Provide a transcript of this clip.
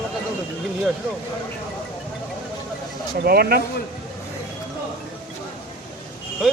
নিয়ে আসলো। বাবার নাম?